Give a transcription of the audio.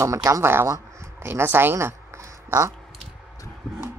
Mình cắm vào á thì nó sáng nè. Đó.